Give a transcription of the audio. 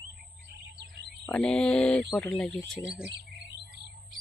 অনেক পটল লাগিয়েছে দেখো।